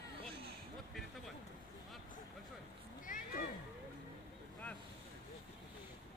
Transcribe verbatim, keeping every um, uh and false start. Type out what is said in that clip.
Вот, вот перед тобой. Большой. Раз.